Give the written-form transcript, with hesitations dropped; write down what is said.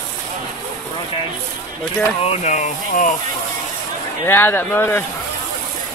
We're okay. Okay. Oh no. Oh. Yeah, that motor.